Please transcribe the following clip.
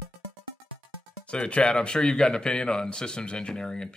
So Chad, I'm sure you've got an opinion on systems engineering and